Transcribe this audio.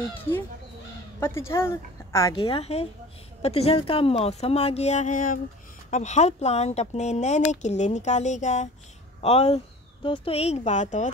देखिए पतझड़ आ गया है, पतझड़ का मौसम आ गया है। अब हर प्लांट अपने नए नए किले निकालेगा। और दोस्तों एक बात और।